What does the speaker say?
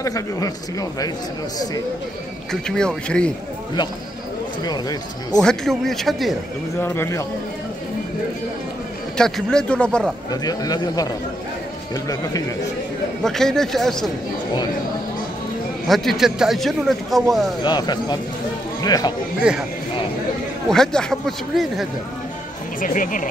هذا كنبيعوها 340 360. 320. لا 340 360. وهاد اللوبيا شحال دايرة؟ اللوبيا 400. تاعت البلاد ولا برا؟ لا ديال برا، ديال البلاد ما كايناش. ما كايناش أصلا. هادي تتعجن ولا تبقى؟ لا كتبقى مليحة. مليحة. وهذا حمص منين هذا؟ حمص ديال برا.